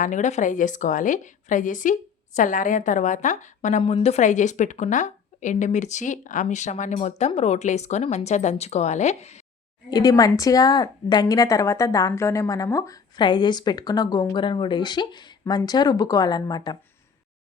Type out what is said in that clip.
దాన్ని కూడా ఫ్రై చేసుకోవాలి. ఫ్రై చేసి చల్లారిన తర్వాత మనం ముందు ఫ్రై చేసి పెట్టుకున్న ఎండుమిర్చి ఆ మిశ్రమాన్ని మొత్తం రోట్లో వేసుకొని మంచిగా దంచుకోవాలి. ఇది మంచిగా దంగిన తర్వాత దాంట్లోనే మనము ఫ్రై చేసి పెట్టుకున్న గోంగూరను కూడా వేసి మంచిగా రుబ్బుకోవాలన్నమాట.